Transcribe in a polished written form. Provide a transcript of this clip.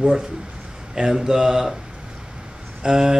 Working. And.